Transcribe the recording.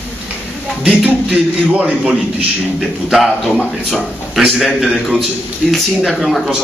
Di tutti i ruoli politici, deputato, ma insomma, presidente del Consiglio, il sindaco è una cosa